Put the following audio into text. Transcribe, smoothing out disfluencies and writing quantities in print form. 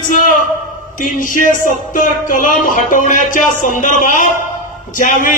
370 कलम हटवण्याच्या संदर्भात ज्यावेळी.